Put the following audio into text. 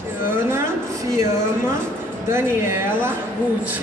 Ana, Fiamma, Daniela, Guti.